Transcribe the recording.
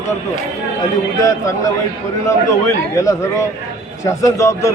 करतो आणि उद्या चांगला वाईट परिणाम जो होईल याला सर्व शासन जबाबदार.